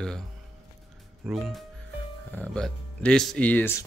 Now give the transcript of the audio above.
The room, but this is